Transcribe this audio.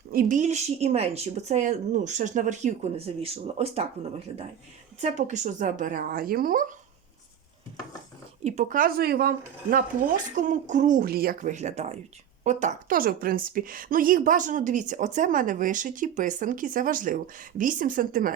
І більші, і менші, бо це я, ну, ще ж на верхівку не завішувала. Ось так воно виглядає. Це поки що забираємо. І показую вам на плоскому круглі, як виглядають. Отак, теж, в принципі. Ну, їх бажано, дивіться, оце в мене вишиті писанки, це важливо, 8 см.